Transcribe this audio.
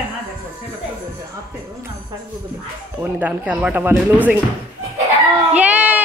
పోనీ దానికి అలవాటు అవ్వాలి. లూజింగ్.